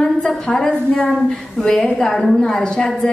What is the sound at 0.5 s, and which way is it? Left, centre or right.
A woman's voice, centre.